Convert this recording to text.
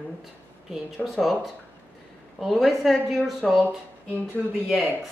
And pinch of salt. Always add your salt into the eggs.